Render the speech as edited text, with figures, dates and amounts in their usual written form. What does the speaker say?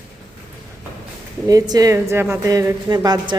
নিচে যে আমাদের এখানে বাচ্চা।